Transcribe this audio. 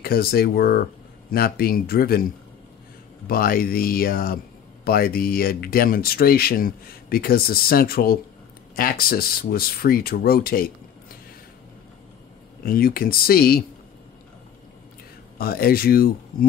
Because they were not being driven by the demonstration, because the central axis was free to rotate. And you can see as you